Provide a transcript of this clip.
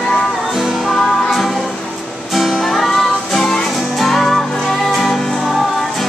(no speech)